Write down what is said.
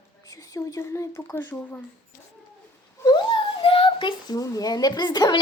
Щас я одягну і покажу вам. Луна в костюмі, не представляю.